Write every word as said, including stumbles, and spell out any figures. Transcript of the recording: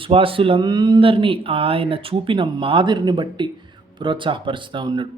విశ్వాసులందరినీ ఆయన చూపిన మాదిరిని బట్టి ప్రోత్సాహపరుస్తూ ఉన్నాడు.